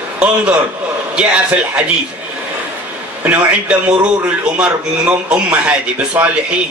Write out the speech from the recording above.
انظر، جاء في الحديث أنه عند مرور الأمة هذه بصالحيه.